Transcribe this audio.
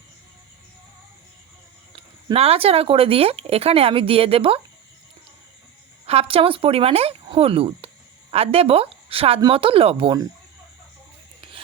নাড়াচাড়া করে দিয়ে এখানে আমি দিয়ে দেব হাফ চামচ পরিমাণে হলুদ আর দেব স্বাদ মতো লবণ।